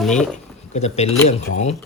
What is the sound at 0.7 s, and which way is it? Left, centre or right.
Speech, centre.